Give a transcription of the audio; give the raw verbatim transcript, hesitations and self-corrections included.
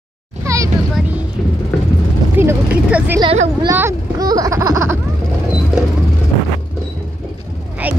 Hi everybody! Pinakita sila ng vlog ko. Hi.